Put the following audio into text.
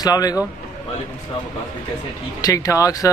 अस्सलाम वालेकुम। वालेकुम सलाम वकास भाई, कैसे हैं? ठीक है? ठीक ठाक सर।